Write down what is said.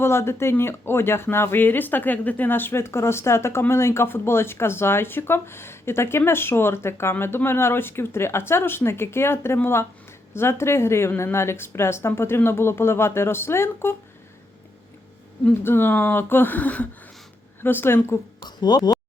Дитині одяг на виріс, так як дитина швидко росте, така миленька футболочка з зайчиком і такими шортиками. Думаю, на рочків 3. А це рушник, який я отримала за 3 гривни на AliExpress. Там потрібно було поливати рослинку. Рослинку.